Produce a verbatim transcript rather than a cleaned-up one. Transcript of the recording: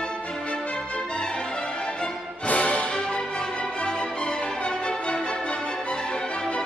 (no speech)